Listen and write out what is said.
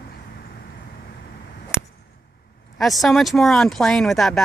That's so much more on plane with that bat.